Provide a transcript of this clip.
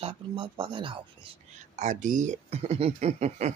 Top of the motherfucking office. I did.